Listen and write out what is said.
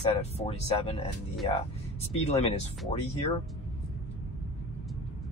Set at 47, and the speed limit is 40 here.